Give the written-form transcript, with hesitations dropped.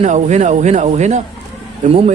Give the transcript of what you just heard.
أو هنا أو هنا أو هنا. المهم.